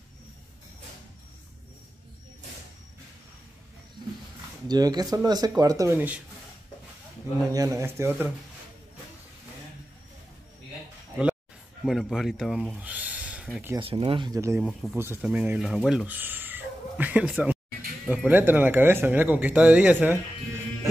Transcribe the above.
Yo creo que solo ese cuarto, Benicio. Y mañana este otro. Hola. Bueno, pues ahorita vamos aquí a cenar. Ya le dimos pupusas también ahí a los abuelos. Los ponete en la cabeza, mira como que está de día, ¿sabes?